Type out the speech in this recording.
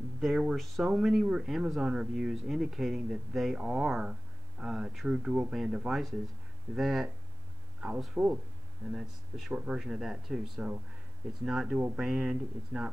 There were so many Amazon reviews indicating that they are true dualband devices that I was fooled, and that's the short version of that too. So it's not dual band, it's not